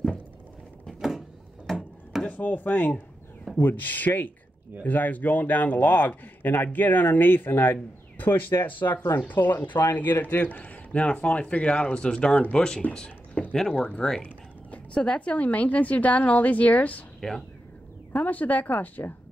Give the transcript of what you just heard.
This whole thing would shake as I was going down the log, and I'd get underneath and I'd push that sucker and pull it and trying to get it to. Then I finally figured out it was those darn bushings. Then it worked great. So that's the only maintenance you've done in all these years? Yeah. How much did that cost you?